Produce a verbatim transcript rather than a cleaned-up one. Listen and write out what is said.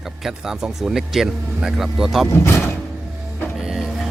กับ Cat สามสองศูนย์ Next Gen นะครับตัวท็อป นี่